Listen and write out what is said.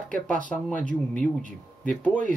Quer passar uma de humilde. Depois